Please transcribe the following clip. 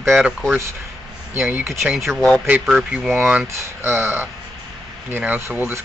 Bad. Of course, you know, you could change your wallpaper if you want, you know, so we'll just